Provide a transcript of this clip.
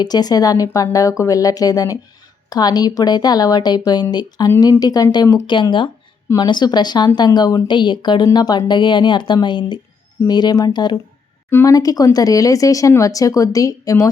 ఏడ్చేసేదాన్ని పండగకు వెళ్ళట్లేదని. కానీ ఇప్పుడైతే అలవాటైపోయింది. అన్నింటికంటే ముఖ్యంగా మనసు ప్రశాంతంగా ఉంటే ఎక్కడున్నా పండగే అని అర్థమైంది. మీరేమంటారు? మనకి కొంత రియలైజేషన్ వచ్చే కొద్దీ.